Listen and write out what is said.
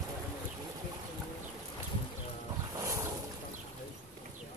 (no speech)